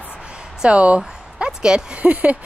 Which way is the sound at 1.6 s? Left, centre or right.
Right.